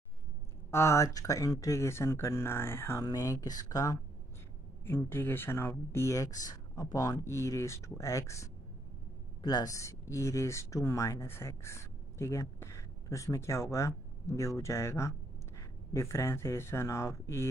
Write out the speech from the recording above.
आज का इंटीग्रेशन करना है हमें किसका, integration of dx upon e raise to x plus e raise to minus x। ठीक है, तो इसमें क्या होगा, ये हो जाएगा differentiation of e।